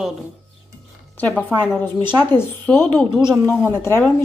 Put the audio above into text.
Соду. Треба файно розмішати. Соду дуже много не треба.